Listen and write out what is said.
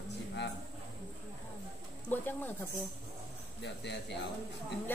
ชีพราหมณ์ บวชจักมื้อค่ะปู่ แล้วแต่สิเอา